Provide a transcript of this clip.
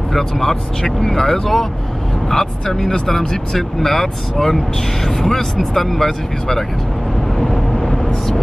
Wieder zum Arzt schicken. Also, Arzttermin ist dann am 17. März und frühestens dann weiß ich, wie es weitergeht. So.